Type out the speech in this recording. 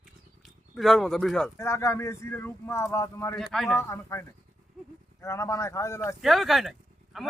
বিশাল মতো, বিশাল। এর আগে আমি এই চিড়ের উপমা বা তোমার এই খাই নাই। আমি খাই নাই। রান্না বানায় খাওয়াই দিল আজকে। কেউ খায় নাই।